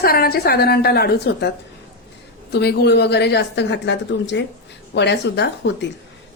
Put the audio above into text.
सारणाचे साधारणतः लाडूच होतात. तुम्ही गूळ वगैरे जास्त घातला तर तुमचे वड्या सुद्धा होतील.